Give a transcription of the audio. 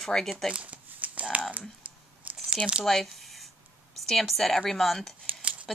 Before I get the Stamps of Life stamp set every month. But